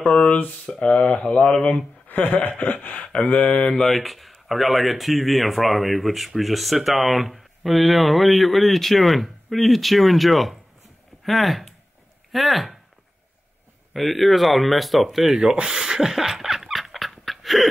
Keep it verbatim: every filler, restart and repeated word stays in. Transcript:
Peppers, uh, a lot of them. And then like I've got like a T V in front of me, which we just sit down. What are you doing? What are you, what are you chewing? What are you chewing, Joe? Huh? Huh? Your ear's all messed up. There you go.